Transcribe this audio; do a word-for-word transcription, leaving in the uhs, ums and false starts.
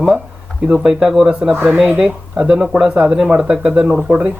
ಇದು ಪೈಥಾಗೋರಸನ ಪ್ರಮೇಯ ಇದೆ, ಅದನ್ನು ಕೂಡ ಸಾಧನೆ ಮಾಡ್ತಕ್ಕದ್ದನ್ನು ನೋಡ್ಕೊಡ್ರಿ.